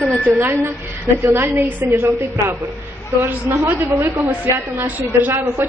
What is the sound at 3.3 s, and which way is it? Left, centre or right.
A woman's voice, right.